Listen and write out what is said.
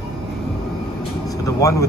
So the one with